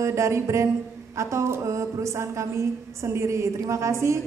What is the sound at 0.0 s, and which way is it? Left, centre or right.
A woman's voice, right.